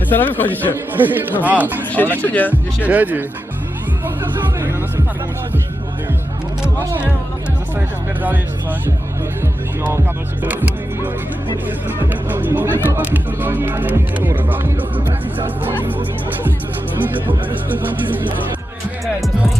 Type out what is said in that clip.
Teraz wy wchodzicie. A, siedzi czy nie? Nie siedzi. Siedzi. Na naszym targu musi coś podjąć. No właśnie, zostanie się spierdali czy coś. No, kabel się. Kurwa. Okej, dostaliśmy.